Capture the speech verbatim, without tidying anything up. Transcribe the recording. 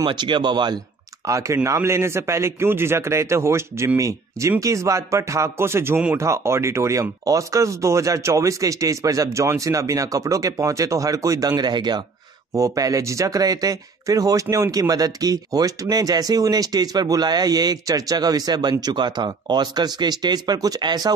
Much गया बवाल। आखिर नाम लेने से पहले क्यों झिझक रहे थे होस्ट जिम्मी? जिम की इस बात पर ठहाकों से झूम उठा ऑडिटोरियम। ऑस्कर्स दो हज़ार चौबीस के स्टेज पर जब जॉन सीना बिना कपड़ों के पहुंचे तो हर कोई दंग रह गया। वो पहले झिझक रहे थे, फिर होस्ट ने उनकी मदद की। होस्ट ने जैसे ही उन्हें स्टेज पर बुलाया, ये एक चर्चा का विषय बन चुका था। ऑस्कर्स के स्टेज पर कुछ ऐसा।